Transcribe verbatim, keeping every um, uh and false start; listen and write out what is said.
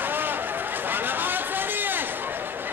Ana.